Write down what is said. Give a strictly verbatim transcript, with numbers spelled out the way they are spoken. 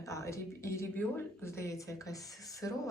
А, і рібіоль, здається, якась сирова.